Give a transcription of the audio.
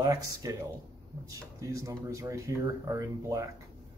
Black scale, which these numbers right here are in black.